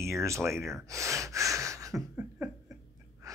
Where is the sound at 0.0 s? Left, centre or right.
Right.